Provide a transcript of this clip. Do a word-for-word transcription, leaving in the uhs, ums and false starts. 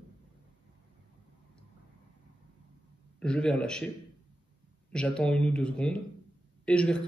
Je vais relâcher, j'attends une ou deux secondes et je vais recommencer.